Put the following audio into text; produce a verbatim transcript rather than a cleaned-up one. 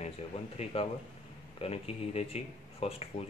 One three का बरं? कारण की ही त्याची फर्स्ट पोझिशन.